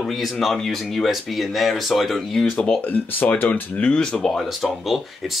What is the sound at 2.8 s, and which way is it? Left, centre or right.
Speech, left.